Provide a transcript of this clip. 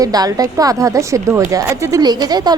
ডালটা একটু আধা আধা সেদ্ধ হয়ে যায়। আর যদি লেগে যায় তাহলে।